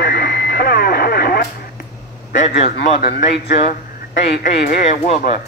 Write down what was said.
Hello, That just Mother Nature. Hey, hey, head Wilbur.